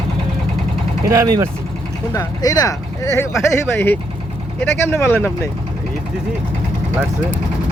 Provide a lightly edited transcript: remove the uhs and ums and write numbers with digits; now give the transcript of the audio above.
এটা আমি মারছি। কোনটা? এইটা? ভাই ভাই, এটা কেমনে মারলেন আপনি? হিট দিছি, লাগছে।